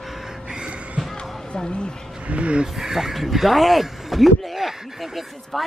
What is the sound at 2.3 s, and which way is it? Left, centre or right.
Speech, right.